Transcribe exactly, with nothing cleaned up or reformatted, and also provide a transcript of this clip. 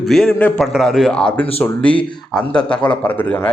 வேணும்னே பண்ணுறாரு அப்படின்னு சொல்லி அந்த தகவலை பரப்பியிருக்காங்க.